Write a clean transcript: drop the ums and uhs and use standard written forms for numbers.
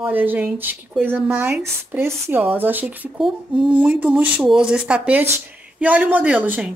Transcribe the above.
Olha, gente, que coisa mais preciosa. Achei que ficou muito luxuoso esse tapete. E olha o modelo, gente.